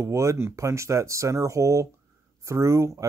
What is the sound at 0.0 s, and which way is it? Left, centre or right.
Speech, right.